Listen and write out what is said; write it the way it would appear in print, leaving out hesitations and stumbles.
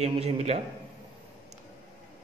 ये मुझे मिला।